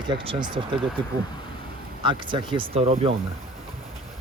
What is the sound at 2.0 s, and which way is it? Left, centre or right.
Speech, centre.